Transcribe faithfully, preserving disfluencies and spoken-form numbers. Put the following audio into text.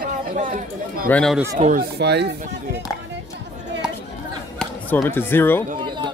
Right now the score is five. Serving to zero.